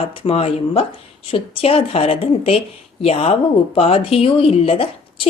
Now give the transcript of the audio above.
ಆತ್ಮ ಎಂಬ ಶ್ರುತ್ಯಾಧಾರದಂತೆ ಯಾವ ಉಪಾಧಿಯೂ ಇಲ್ಲದ.